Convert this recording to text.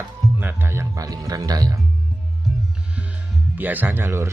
nada yang paling rendah ya. Biasanya lur.